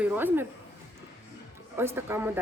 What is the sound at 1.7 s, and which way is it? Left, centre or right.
Speech, centre.